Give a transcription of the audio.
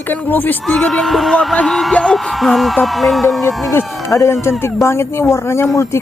Ikan GloFish Tiger yang berwarna hijau. Mantap men. Dan lihat nih guys, ada yang cantik banget nih, warnanya multi.